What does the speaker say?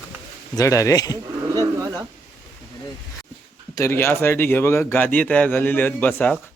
जड आहे रे. तर या साईड घे बघा, गादी तयार झालेली आहेत बसाक.